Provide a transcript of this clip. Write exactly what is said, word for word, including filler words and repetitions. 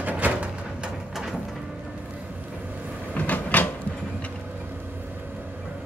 (no speech)